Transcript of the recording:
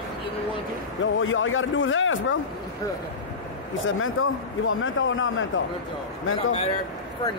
Give me one too. Yo, well, all you got to do is ask, bro. You said menthol? You want menthol or not menthol? Menthol. Menthol? Don't matter. For